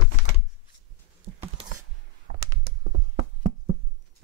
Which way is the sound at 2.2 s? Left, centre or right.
Right.